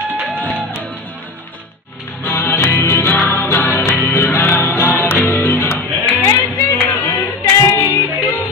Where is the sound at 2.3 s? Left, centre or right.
Left.